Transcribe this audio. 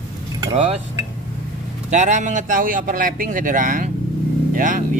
Terus cara mengetahui overlapping saudara ya.